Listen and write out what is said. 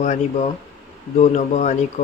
आणि ब, 2 अ ब आणि क.